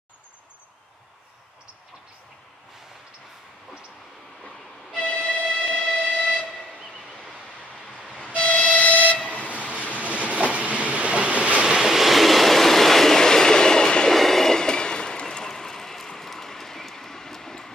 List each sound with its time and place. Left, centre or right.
5.1 s music: left
5.9 s train: left
8.3 s train: left
9.8 s vehicle: left
10.1 s train: right
11.6 s train: centre
14.1 s train: centre